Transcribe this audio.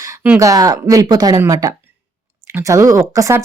ఇంకా వెళ్ళిపోతాడనమాట. చదువు ఒక్కసారి.